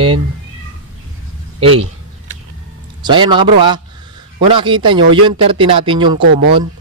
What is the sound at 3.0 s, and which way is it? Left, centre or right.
Speech, centre.